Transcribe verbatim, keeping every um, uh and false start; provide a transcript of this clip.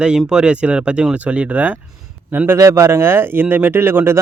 இம்போரியா சீலரை பற்றி உங்களுக்கு சொல்லிடுறேன். நண்பர்களே பாருங்கள், இந்த மெட்டீரியலை கொண்டு தான்.